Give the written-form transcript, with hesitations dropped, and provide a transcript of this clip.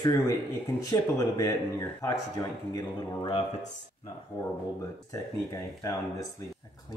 True, it can chip a little bit and your epoxy joint can get a little rough. It's not horrible, but the technique I found this leaves a clean.